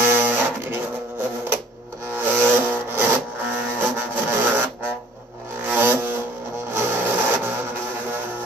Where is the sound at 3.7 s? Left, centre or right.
Right.